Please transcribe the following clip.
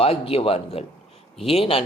பாக்கியவான்கள். ஏன்?